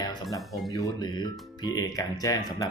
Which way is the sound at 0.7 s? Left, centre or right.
Centre.